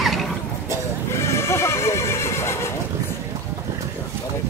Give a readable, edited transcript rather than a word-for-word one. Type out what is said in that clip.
(no speech)